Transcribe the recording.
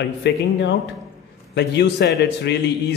Are you faking out? Like you said, it's really easy.